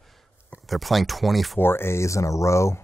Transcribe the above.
They're playing 24 A's in a row.